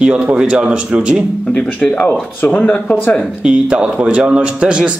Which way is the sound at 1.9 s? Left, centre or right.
Left.